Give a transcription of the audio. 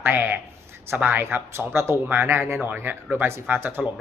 แต่สบายครับ 2 ประตูมาแน่แน่นอนฮะเรือใบสีฟ้าจะถล่ม